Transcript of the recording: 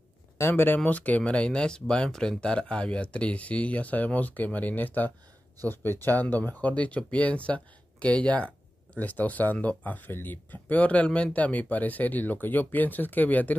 También veremos que María Inés va a enfrentar a Beatriz, ¿sí? Ya sabemos que María Inés está sospechando, mejor dicho, piensa que ella le está usando a Felipe. Pero realmente, a mi parecer y lo que yo pienso es que Beatriz